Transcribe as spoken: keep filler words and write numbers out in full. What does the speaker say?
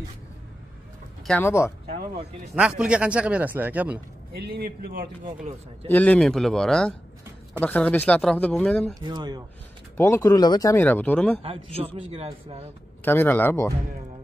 Kami bor. Kami bor, kelishib. Naqd pulga qancha qilib berasizlar, aka, buni? ellik ming puli bor, telefon qilaversin, aka. ellik ming puli bor, a? Bir qirq beshlar atrofida bo'lmaydimi? Yo'q, yo'q. Полный кругловой kamera bu, to'g'rimi? Ha, uch yuz oltmish graduslari. Kameralari bor. Kameralari.